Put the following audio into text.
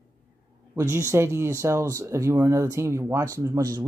Would you say to yourselves, if you were another team, you watched them as much as we